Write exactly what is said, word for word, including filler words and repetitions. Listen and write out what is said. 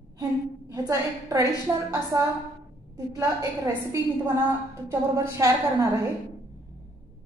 हे ह्याचं एक ट्रेडिशनल असा तिथलं एक रेसिपी मी तुम्हाला तुमच्याबरोबर शेअर करणार आहे.